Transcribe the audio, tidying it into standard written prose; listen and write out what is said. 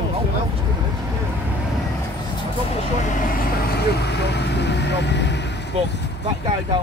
I don't want to show any disrespect to you, because you're just doing your job. But that guy down.